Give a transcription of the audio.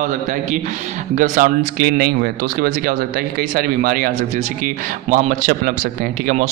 हो सकता है कि अगर सराउंडिंग्स क्लीन नहीं हुए तो उसकी वजह से क्या हो सकता है कि कई सारी बीमारियाँ आ सकती है, जैसे कि वहाँ मच्छर पनप सकते हैं, ठीक है।